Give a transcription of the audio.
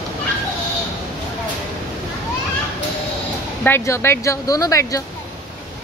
बैठ जाओ, बैठ जाओ, दोनों बैठ जाओ।